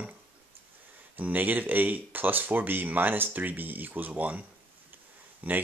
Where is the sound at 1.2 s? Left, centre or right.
Right.